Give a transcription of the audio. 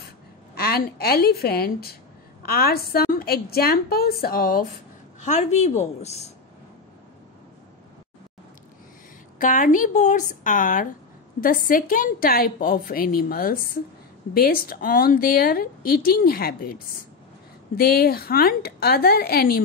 and elephant are some examples of herbivores. Carnivores are the second type of animals based on their eating habits. They hunt other animals.